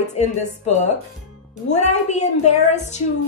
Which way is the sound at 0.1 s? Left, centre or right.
Left.